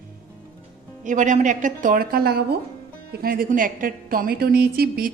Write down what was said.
এবারে আমরা একটা তড়কা লাগাবো। এখানে দেখুন একটা টমেটো নিয়েছি, বীজ।